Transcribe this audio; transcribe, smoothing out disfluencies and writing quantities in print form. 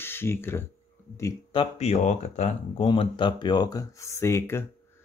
Xícara de tapioca, tá? Goma de tapioca seca.